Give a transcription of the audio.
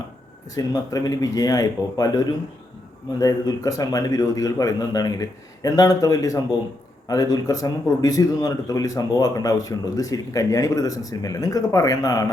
Cinema അത്ര വലിയ വിജയമായപ്പോൾ പലരും, അതായത് ദുൽഖർ സൽമാന്റെ വിരോധികൾ പറയുന്നത് എന്താണെങ്കിൽ, എന്താണ് ഇത്ര വലിയ സംഭവം, അതായത് ദുൽഖർ സൽമാൻ പ്രൊഡ്യൂസ് ചെയ്തു എന്ന് പറഞ്ഞിട്ട് ഇത്ര വലിയ സംഭവം ആക്കേണ്ട ആവശ്യമുണ്ടോ? ഇത് ശരിക്കും കല്യാണി പ്രിയദർശൻ സിനിമയല്ലേ? നിങ്ങൾക്കൊക്കെ പറയുന്നതാണ്.